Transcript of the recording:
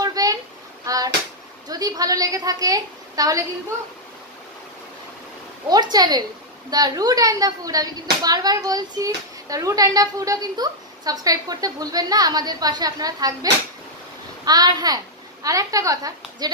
করবেন। আর যদি ভালো লেগে থাকে তাহলে কিন্তু ওর channel the root and the food, আমি কিন্তু বারবার বলছি, the root and the ফুডও কিন্তু সাবস্ক্রাইব করতে ভুলবেন না, আমাদের পাশে আপনারা থাকবেন। আর হ্যাঁ, আর একটা কথা যেটা।